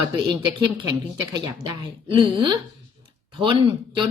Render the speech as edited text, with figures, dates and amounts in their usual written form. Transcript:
ตัวเองจะเข้มแข็งถึงจะขยับได้ หรือ ทนจน